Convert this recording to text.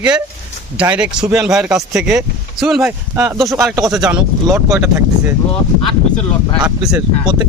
Direct Sufian ভাইয়ের কাছ থেকে। সুফিয়ান ভাই, দর্শক আরেকটা কথা জানো, লট কয়টা থাকতেছে? লট 8 পিসের লট ভাই। 8 পিসের। হ্যাঁ। প্রত্যেক।